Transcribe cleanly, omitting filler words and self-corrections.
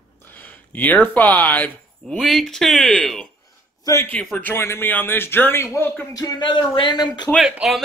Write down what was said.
Year 5, week 2. Thank you for joining me on this journey. Welcome to another random clip on